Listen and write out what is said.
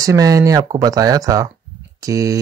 जैसे मैंने आपको बताया था कि।